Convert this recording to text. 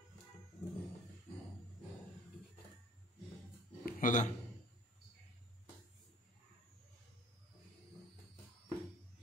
ಹೌದಾ?